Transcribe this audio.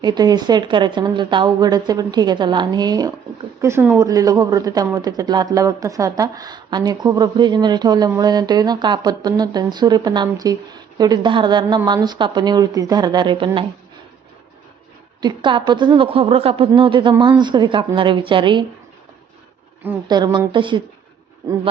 इथं हे सेट करायचं म्हटलं तर अवघडच आहे, पण ठीक आहे चला. आणि हे किसून उरलेलं खोबरं होतं, त्यामुळे त्याच्यातला आतला बघ तसा होता. आणि खोबरं फ्रीजमध्ये ठेवल्यामुळे ना ते ना कापत पण नव्हतं. आणि सुरी पण आमची एवढी धारदार ना, माणूस कापण एवढी ती धारदार आहे, पण नाही ती कापतच नव्हतं. खोबरं कापत नव्हते तर माणूस कधी कापणार आहे बिचारी. तर मग तशीच.